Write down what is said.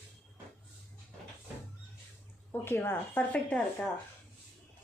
ஓகேவா? பர்ஃபெக்டாக இருக்கா?